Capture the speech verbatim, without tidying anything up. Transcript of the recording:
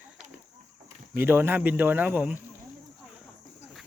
มีโดรนห้ามบินโดรนนะครับผม